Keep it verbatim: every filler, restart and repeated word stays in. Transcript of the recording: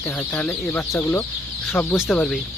হয়, তাহলে এই বাচ্চাগুলো সব বুঝতে পারবে।